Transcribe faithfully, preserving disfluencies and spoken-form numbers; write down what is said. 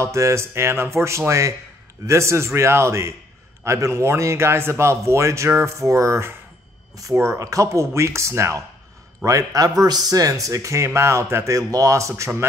This, and unfortunately, this is reality. I've been warning you guys about Voyager for, for a couple weeks now, right? Ever since it came out that they lost a tremendous